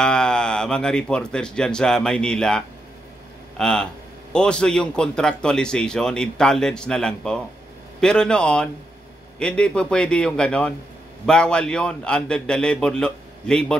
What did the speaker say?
Mga reporters dyan sa Maynila. Uso yung contractualization, in talents na lang po. Pero noon, hindi po pwede yung ganon. Bawal yon under the labor